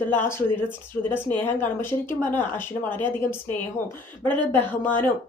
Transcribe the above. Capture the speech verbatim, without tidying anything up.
ആ ശ്രുതിയുടെ ശ്രുതിയുടെ സ്നേഹം കാണുമ്പോൾ ശരിക്കും പറഞ്ഞാൽ അശ്വിന് വളരെയധികം സ്നേഹവും വളരെ ബഹുമാനവും.